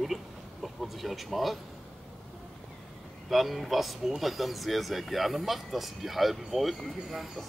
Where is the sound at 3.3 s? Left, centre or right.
Centre.